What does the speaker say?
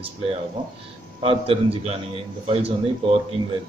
Display ஆகும். பார்த்து தெரிஞ்சுக்கலாம் நீங்கள் இந்த ஃபைல்ஸ் வந்து இப்போ ஒர்க்கிங்கில் இருக்குது.